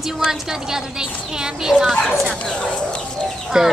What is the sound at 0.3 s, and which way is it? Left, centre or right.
Speech, centre.